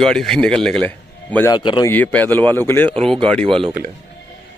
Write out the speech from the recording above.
गाड़ी में निकलने के लिए। मजाक कर रहा हूँ, ये पैदल वालों के लिए और वो गाड़ी वालों के लिए।